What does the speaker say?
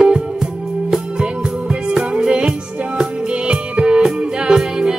Denn du bist vom Licht umgeben, deine